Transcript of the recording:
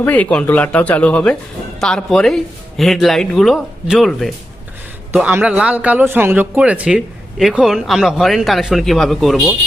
হবে, এই কন্ট্রোলারটাও চালু হবে, তারপরেই হেডলাইটগুলো জ্বলবে। তো আমরা লাল কালো সংযোগ করেছি। এখন আমরা হরেন কানেকশন কিভাবে করব।